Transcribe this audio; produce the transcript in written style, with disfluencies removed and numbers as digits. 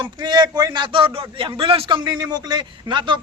કંપનીએ કોઈ ના તો એમ્બ્યુલન્સ કંપનીની મોકલી, ના તો.